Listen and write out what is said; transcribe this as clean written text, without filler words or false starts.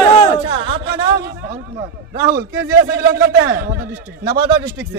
अच्छा, आपका नाम? राहुल कुमार। राहुल, किस जिले से बिलोंग करते हैं? नवादा डिस्ट्रिक्ट। नवादा डिस्ट्रिक्ट से।